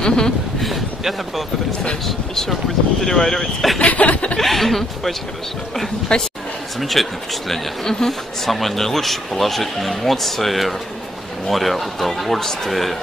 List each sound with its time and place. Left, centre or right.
0.0 s speech: left
0.6 s a sound: centre
2.0 s speech: centre
3.9 s chuckle: left
4.4 s speech: centre
6.1 s a woman's voice: left
6.8 s speech: centre
8.1 s speech: centre